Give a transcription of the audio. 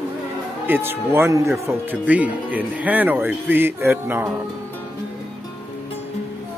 It's wonderful to be in Hanoi, Vietnam.